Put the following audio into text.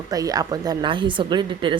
ताई, आपण त्यांना ही सगळे डिटेल्स.